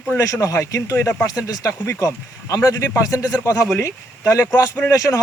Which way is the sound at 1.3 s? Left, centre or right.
Left.